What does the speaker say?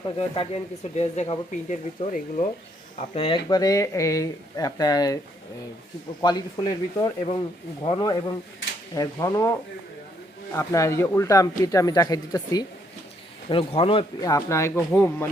আপনার কাটিয়ান কিছু ড্রেস দেখাবো প্রিন্টের ভিতর। এগুলো আপনার একবারে এই আপনার কোয়ালিটি ফুলের ভিতর এবং ঘন আপনার ইয়ে উল্টা পিঠটা আমি দেখাই দিতেছি, ঘন আপনার একদম হোম।